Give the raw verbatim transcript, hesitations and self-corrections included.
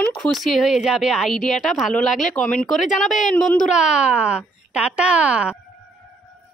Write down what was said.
খুশি হয়ে যাবে। আইডিয়াটা ভালো লাগলে কমেন্ট করে জানাবেন বন্ধুরা। টাটা।